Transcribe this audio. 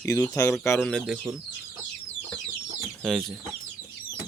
ইঁদুর থাকার কারণে দেখুন, এই যে।